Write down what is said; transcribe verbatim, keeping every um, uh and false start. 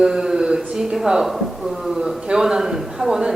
그 지인께서 그 개원한 학원은.